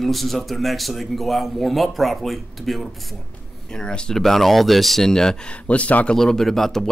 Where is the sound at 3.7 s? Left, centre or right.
Centre.